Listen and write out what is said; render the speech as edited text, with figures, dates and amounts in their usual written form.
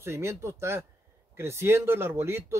Procedimiento está creciendo el arbolito.